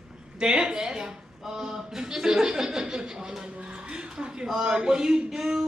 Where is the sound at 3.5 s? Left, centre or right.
Right.